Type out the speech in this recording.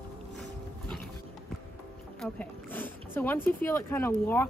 Okay, so once you feel it kind of lock